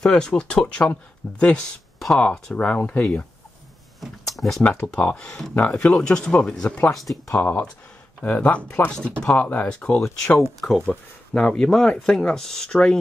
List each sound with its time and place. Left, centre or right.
0.0 s speech: centre
1.4 s speech: centre
4.0 s speech: centre
4.8 s speech: centre
7.3 s speech: left
8.2 s speech: left